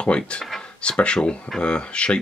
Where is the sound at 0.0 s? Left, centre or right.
Left.